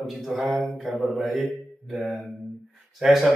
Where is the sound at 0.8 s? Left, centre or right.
Centre.